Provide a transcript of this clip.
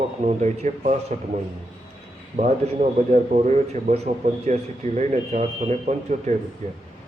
નોંધાઈ છે 65 મણની. બાજરીનો બજાર ભાવ રહ્યો છે 285થી લઈને 475 રૂપિયા.